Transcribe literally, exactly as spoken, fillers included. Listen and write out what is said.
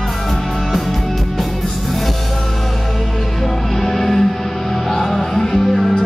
Alla fine.